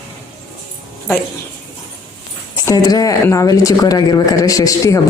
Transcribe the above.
ಬಾಯ್. ಸ್ನೇಹಿತರೆ, ನಾವೆಲ್ಲ ಚಿಕ್ಕವರಾಗಿರ್ಬೇಕಾದ್ರೆ ಷಷ್ಠಿ ಹಬ್ಬ.